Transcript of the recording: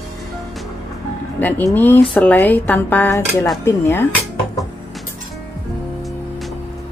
Dan ini selai tanpa gelatin ya.